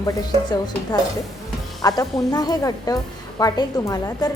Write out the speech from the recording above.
आंबट अशी चवसुद्धा असते. आता पुन्हा हे घट्ट वाटेल तुम्हाला तर.